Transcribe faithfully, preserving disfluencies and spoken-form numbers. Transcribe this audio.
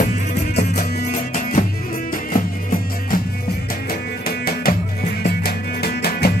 (no speech)